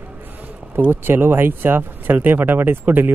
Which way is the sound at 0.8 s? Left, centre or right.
Right.